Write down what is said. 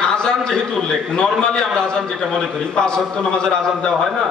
আজান যেহেতু উল্লেখ, নরমালি আমরা আজান যেটা মনে করি পাঁচ ওয়াক্ত নামাজের আজান দেওয়া হয় না।